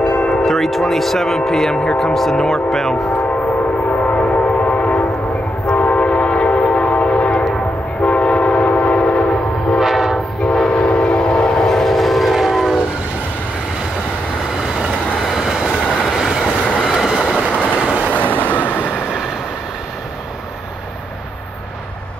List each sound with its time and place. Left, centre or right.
0.0 s a sound: left
0.5 s speech: centre
4.1 s train: left
9.8 s train: centre
10.4 s train: centre
15.2 s train: centre
17.4 s train: left
17.7 s train: right
18.1 s train: left